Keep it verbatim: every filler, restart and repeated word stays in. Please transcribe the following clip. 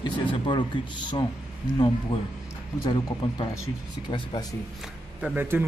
Et ces symboles occultes sont nombreux. Vous allez comprendre par la suite ce qui va se passer. Permettez-nous.